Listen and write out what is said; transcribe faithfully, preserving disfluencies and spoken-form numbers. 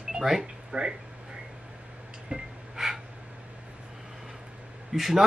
Right? Right? You should not.